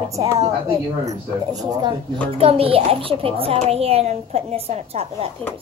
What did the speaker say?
Towel. I think you heard me, sir. It's gonna be an extra paper towel right here, and I'm putting this on the top of that paper.